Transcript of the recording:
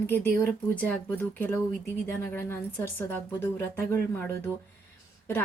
ದೇವರ ಪೂಜೆ ಆಗ್ಬೋದು, ಕೆಲವು ವಿಧಿವಿಧಾನಗಳನ್ನು ಅನುಸರಿಸೋದಾಗ್ಬೋದು, ವ್ರತಗಳು ಮಾಡೋದು.